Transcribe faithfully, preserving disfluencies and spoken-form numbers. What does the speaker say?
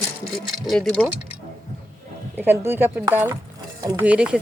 ঢেলে দিব। এখানে দুই কাপের ডাল আমি ধুয়ে রেখেছি।